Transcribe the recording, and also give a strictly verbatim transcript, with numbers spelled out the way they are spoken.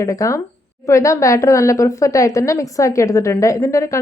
എടുക്കാം. ഇപ്പോൾ ഇതാ ബാറ്റർ നല്ല പെർഫെക്റ്റ് ആയി തന്നെ മിക്സ് ആക്കി എടുത്തിട്ടുണ്ട്. ഇതിന്റെ ഒരു.